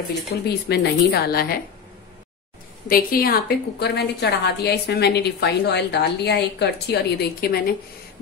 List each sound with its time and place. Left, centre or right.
0.4 s a woman's voice: left
2.9 s a woman's voice: left